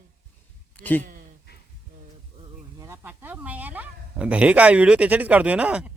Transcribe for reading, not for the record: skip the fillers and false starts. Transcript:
ठीक. ह्याला पाठव मायाला. हे काय व्हिडिओ त्याच्यासाठीच काढतोय ना.